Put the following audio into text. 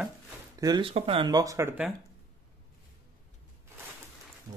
तो चलिए इसको अपन अनबॉक्स करते हैं।